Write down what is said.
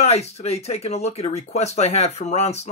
Guys, today taking a look at a request I had from Ron.